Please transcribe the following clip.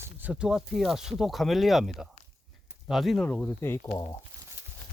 스투아티아 수도 카멜리아입니다. 라틴어로 그렇게 되어 있고.